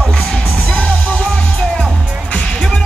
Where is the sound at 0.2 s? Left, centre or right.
Left.